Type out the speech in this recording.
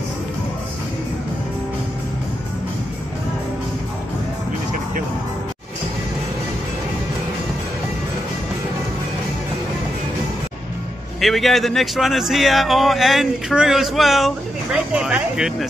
You're just going to kill him. Here we go, the next runner's here. Oh, and crew as well. Oh my goodness.